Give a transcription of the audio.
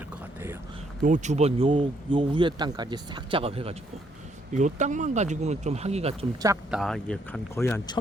것 같아요. 요 주변 요 위에 땅까지 싹 작업해가지고 요 땅만 가지고는 좀 하기가 좀 작다. 이게 거의 한